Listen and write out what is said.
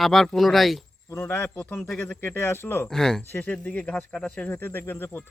আবার পুনরায়। পুনরায় প্রথম থেকে যে কেটে আসলো, হ্যাঁ, শেষের দিকে ঘাস কাটা শেষ হতে দেখবেন যে প্রথম।